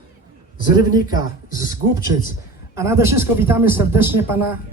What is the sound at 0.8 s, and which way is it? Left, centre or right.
Speech, centre.